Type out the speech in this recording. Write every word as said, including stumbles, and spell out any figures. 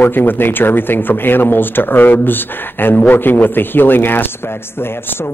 Working with nature, everything from animals to herbs, and working with the healing aspects. They have so